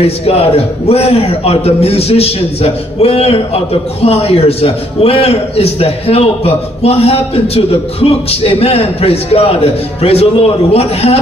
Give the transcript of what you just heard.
Praise God. Where are the musicians? Where are the choirs? Where is the help? What happened to the cooks? Amen. Praise God. Praise the Lord. What happened?